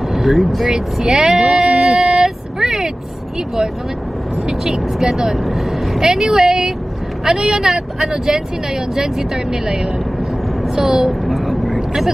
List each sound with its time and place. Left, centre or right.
0.1 s speech: centre
0.7 s vehicle: centre
4.5 s speech: centre
10.8 s speech: centre
11.1 s vehicle: centre